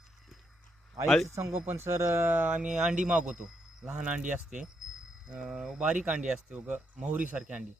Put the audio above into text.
आळीचं संगोपन सर, आम्ही अंडी मागवतो. लहान अंडी असते, बारीक अंडी असते, उगं मोहरीसारखी अंडी.